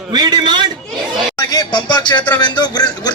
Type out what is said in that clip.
We demand. Pampa ಕ್ಷೇತ್ರವೆಂದು.